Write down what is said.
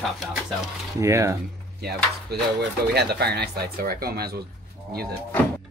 Topped off, so. Yeah. Yeah, but we had the fire and ice light, so we're like, oh, might as well use it.